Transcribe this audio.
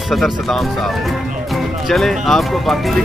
सदर सदाम साहब। चलें, आपको बाकी भी।